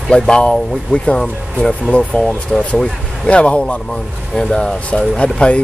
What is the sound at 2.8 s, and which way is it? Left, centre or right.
Speech, centre.